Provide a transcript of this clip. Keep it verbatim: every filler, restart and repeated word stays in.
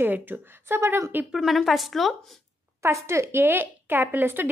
చేయొచ్చు. సో మనం ఇప్పుడు మనం ఫస్ట్లో ఫస్ట్ ఏ క్యాపిటల్ ఎస్తో.